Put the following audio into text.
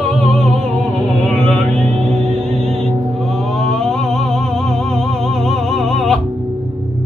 La vita.